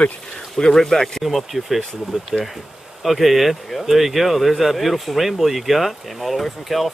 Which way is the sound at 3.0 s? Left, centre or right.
Centre.